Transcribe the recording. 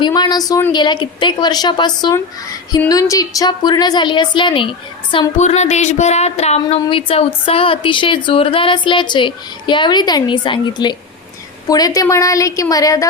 अभिमान असून गेल्या कित्येक वर्षापासून हिंदूंची इच्छा पूर्ण झाली असल्याने संपूर्ण देशभरात रामनवमीचा उत्साह अतिशय जोरदार असल्याचे यावेळी त्यांनी सांगितले. पुढे ते म्हणाले की मर्यादा.